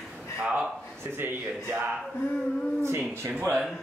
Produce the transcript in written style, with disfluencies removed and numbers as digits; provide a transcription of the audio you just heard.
好，谢谢预言家，请全部人。